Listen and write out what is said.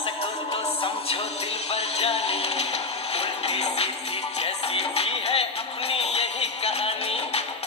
सको तो समझो दिल पर जानी, उल्टी सीधी जैसी भी है अपनी यही कहानी।